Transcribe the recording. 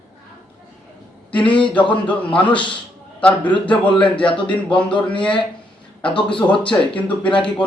তিনি যখন মানুষ তার বিরুদ্ধে বললেন যে এতদিন বন্দর নিয়ে এত কিছু হচ্ছে কিন্তু পিনাকি।